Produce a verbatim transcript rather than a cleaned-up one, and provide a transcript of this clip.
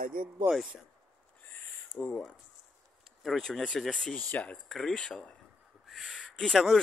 Не бойся. Вот. Короче, у меня сегодня съезжает крыша. Кися, мы уже.